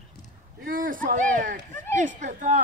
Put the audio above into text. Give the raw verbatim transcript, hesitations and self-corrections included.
Isso, Alex! Espetáculo!